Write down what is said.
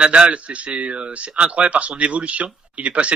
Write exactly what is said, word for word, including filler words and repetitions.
Nadal, c'est, c'est, euh, c'est incroyable par son évolution. Il est passé